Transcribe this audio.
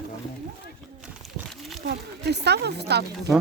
Пап, ти ставив ставку?